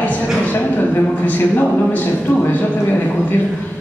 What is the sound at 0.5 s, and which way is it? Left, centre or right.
A man's voice, left.